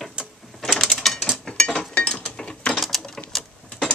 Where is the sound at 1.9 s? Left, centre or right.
Left.